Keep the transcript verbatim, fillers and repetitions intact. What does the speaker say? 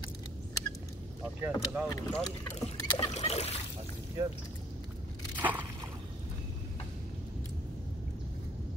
Aquí a este lado buscarlo. A la izquierda.